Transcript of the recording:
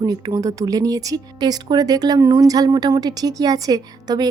একটু মতো তুলে নিয়েছি, টেস্ট করে দেখলাম নুন ঝাল মোটামুটি ঠিকই আছে, তবে।